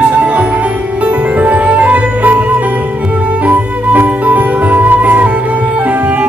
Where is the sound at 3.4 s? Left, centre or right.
Right.